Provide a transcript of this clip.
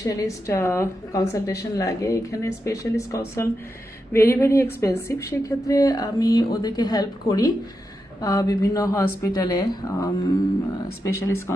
Specialist consultation লাগে। এখানে specialist consult very very expensive. সেক্ষেত্রে আমি ওদেরকে হেল্প করি বিভিন্ন হসপিটালে স্পেশালিস্ট।